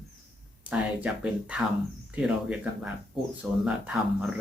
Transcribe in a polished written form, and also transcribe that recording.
แต่จะเป็นธรรมที่เราเรียกกันว่ากุศลธรรมห